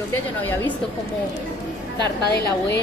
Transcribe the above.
Yo no había visto como tarta de la abuela.